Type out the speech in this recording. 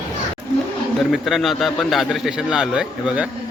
तर मित्रांनो, आता आपण दादर स्टेशनला आलो आहे. हे बघा.